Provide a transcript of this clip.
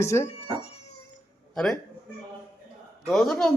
আরে দরজাটা।